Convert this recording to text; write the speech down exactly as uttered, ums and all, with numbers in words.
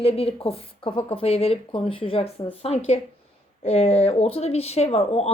Bir kafa kafaya verip konuşacaksınız. Sanki e, ortada bir şey var. O